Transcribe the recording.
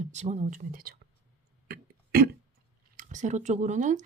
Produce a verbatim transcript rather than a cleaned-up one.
집어넣어주면 되죠. 세로 쪽으로는.